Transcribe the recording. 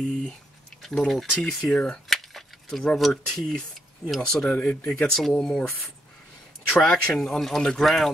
The little teeth here, the rubber teeth, you know, so that it gets a little more traction on the ground.